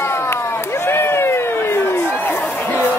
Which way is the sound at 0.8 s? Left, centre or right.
Left.